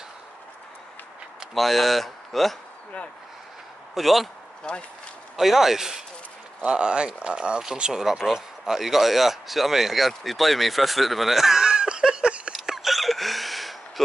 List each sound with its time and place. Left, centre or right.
1.5 s speech: centre
3.9 s speech: centre
4.7 s speech: centre
5.3 s a man's voice: centre
6.6 s speech: right; by 11.6 s centre
11.6 s a sound: centre
12.6 s hiccup: centre